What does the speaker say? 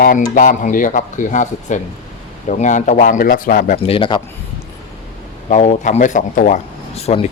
ด้ามทางนี้ครับคือ 50 เซนเดี๋ยวงานจะวางเป็นลักษณะแบบนี้นะครับ เราทำไว้2ตัว ส่วนอีก